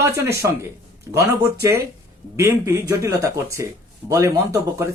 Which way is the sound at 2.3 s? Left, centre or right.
Centre.